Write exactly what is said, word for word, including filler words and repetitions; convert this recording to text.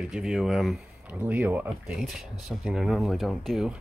To give you um, a Leo update, something I normally don't do.